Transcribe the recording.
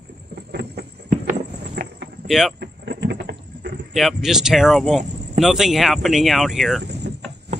Yep. Yep, just terrible. Nothing happening out here.